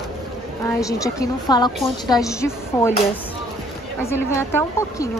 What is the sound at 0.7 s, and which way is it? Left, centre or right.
A woman's voice, centre.